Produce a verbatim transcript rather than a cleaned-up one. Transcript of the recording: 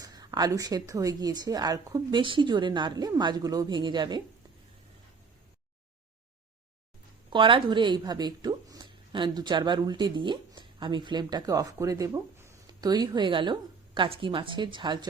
আলু সেদ্ধ হয়ে গিয়েছে, আর খুব বেশি জোরে নাড়লে মাছগুলোও ভেঙে যাবে। কড়া ধরে এইভাবে একটু দু চারবার উল্টে দিয়ে আমি ফ্লেমটাকে অফ করে দেব। তৈরি হয়ে গেল কাচকি মাছের ঝাল।